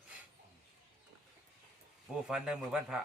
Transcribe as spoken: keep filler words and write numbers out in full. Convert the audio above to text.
ปู่ฝันในมือวันพระ